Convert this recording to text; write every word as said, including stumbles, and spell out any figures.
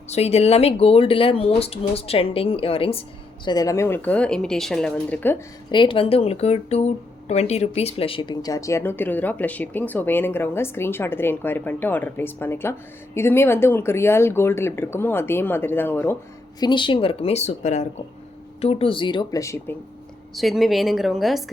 So இது எல்லாமே கோல்டில் most most trending earrings. So இது எல்லாமே உங்களுக்கு இமிடேஷனில் வந்திருக்கு. ரேட் வந்து உங்களுக்கு two twenty rupees plus shipping charge, இரநூத்தி இருபது ரூபா plus shipping. So வேணுங்கிறவங்க ஸ்க்ரீன்ஷாட் எடுத்து என்கொயரி பண்ணிட்டு ஆர்டர் ப்ளேஸ் பண்ணிக்கலாம். இதுவுமே வந்து உங்களுக்கு ரியல் கோல்டில் எப்படி இருக்குமோ அதே மாதிரி தாங்க வரும். ஃபினிஷிங் ஒர்க்குமே சூப்பராக இருக்கும். Two two zero plus shipping. So இதுவுமே வேணுங்கிறவங்க.